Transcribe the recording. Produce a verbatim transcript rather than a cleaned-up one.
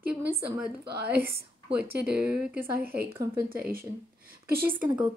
Give me some advice what to do, because I hate confrontation. Because she's gonna go.